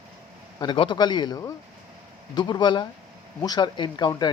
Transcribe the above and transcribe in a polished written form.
মানে গতকালই এলো, দুপুরবেলা মুসার এনকাউন্টার।